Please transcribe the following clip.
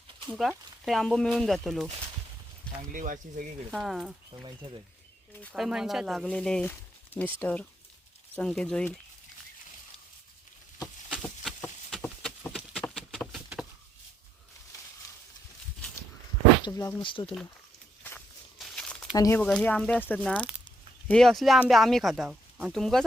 तुमका थंय आंबो मिळून जातलो. चांगली वाशी सगळीकडे. हा. पण मनशाकडे. काही म्हणशात लागलेले मिस्टर संकेत जोईल. ब्लॉग मस्त होतो. आणि हे बघा, हे आंबे असतात ना, हे असले आंबे आम्ही खाताव आणि तुमका.